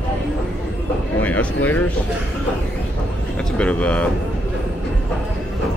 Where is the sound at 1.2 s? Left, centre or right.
Centre.